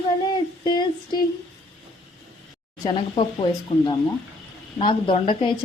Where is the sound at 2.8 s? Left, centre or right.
Left.